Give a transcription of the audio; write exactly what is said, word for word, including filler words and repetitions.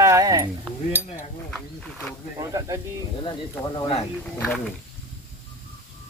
Eh. Kalau tak tadi. Yalah dia kawan orang baru.